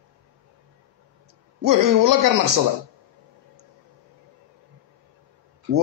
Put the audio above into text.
Wuxuu la garnaqsaday.